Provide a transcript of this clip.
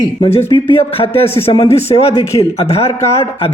म्हणजे PPF खात्याशी संबंधित सेवा देखील आधार कार्ड.